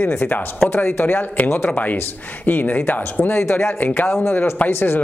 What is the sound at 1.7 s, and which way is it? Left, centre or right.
Speech, left.